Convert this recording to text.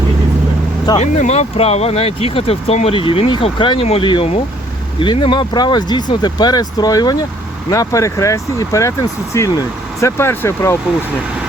Так. Він не мав права навіть їхати в тому ряді. Він їхав в крайньому лівому, і він не мав права здійснювати перестроювання на перехресті і перетин суцільної. Це перше правопорушення.